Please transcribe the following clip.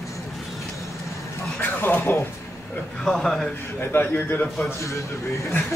Oh, God. I thought you were going to punch him into me.